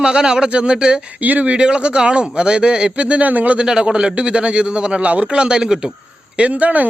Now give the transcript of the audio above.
മകൻ അവിടെ ചെന്നിട്ട് ഈ ഒരു വീഡിയോകളൊക്കെ കാണും. അതായത് എപ്പം എന്തിനാ നിങ്ങളിതിന്റെ ഇട കൂടെ ലഡ്ഡു വിതരണം ചെയ്തെന്ന് പറഞ്ഞാൽ അവർക്കുള്ള എന്തായാലും കിട്ടും. എന്താണ്?